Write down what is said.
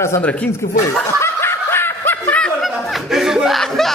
Sandra Skins, ¿qué fue? Eso fue.